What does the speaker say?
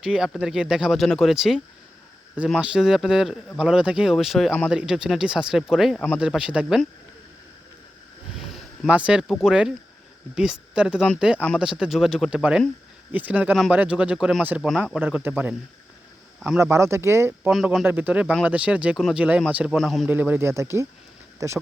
আপনাদেরকে দেখাবার জন্য করেছি। যে মাছটি যদি আপনাদের ভালো লাগে থাকে, অবশ্যই আমাদের ইউটিউব চ্যানেলটি সাবস্ক্রাইব করে আমাদের পাশে থাকবেন। মাছের পুকুরের বিস্তারিত জানতে আমাদের সাথে যোগাযোগ করতে পারেন। স্ক্রিনে থাকা নাম্বারে যোগাযোগ করে মাছের পোনা অর্ডার করতে পারেন। আমরা 12 থেকে 15 ঘন্টার ভিতরে বাংলাদেশের যে কোনো জেলায় মাছের পোনা হোম ডেলিভারি দিয়ে থাকি। তো।